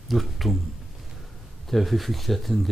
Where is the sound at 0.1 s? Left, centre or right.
Centre.